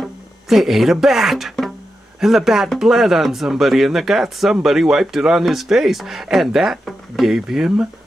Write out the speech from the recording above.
They ate a bat. And the bat bled on somebody, and the cat somebody wiped it on his face. And that gave him